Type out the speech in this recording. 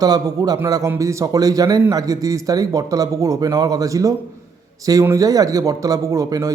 বটতলা পুকুর আপনারা কম বেশি সকলেই জানেন, আজকে 30 তারিখ বটতলা পুকুর ওপেন হওয়ার কথা ছিল। সেই অনুযায়ী আজকে বটতলা পুকুর ওপেন হয়েছে।